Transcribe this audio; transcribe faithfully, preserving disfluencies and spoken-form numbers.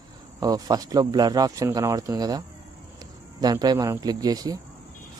ఫస్ట్లో blur option కనబడుతుంది కదా, దానిపై మనం క్లిక్ చేసి.